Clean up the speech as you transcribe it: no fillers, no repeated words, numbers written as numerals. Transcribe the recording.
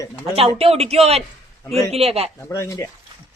ചവിട്ടി ഓടിക്കോ അവൻ ഈർക്കിലിയൊക്കെ. നമ്മുടെ എങ്ങനെയാ?